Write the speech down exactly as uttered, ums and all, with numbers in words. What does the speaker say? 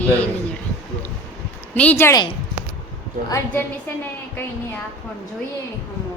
નહીં જડે. નહીં જડે. અર્જનની છે ને કઈ નહીં, આ ફોન જોઈએ હમો.